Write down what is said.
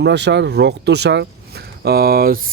সার, রক্তসার।